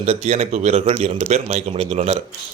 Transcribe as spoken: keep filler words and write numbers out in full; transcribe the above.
தீயணைப்பு வீரர்கள் இரண்டு பேர் மயக்கமடைந்துள்ளனர்.